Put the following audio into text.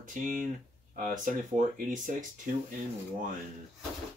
14, 74, 86, 2 and 1.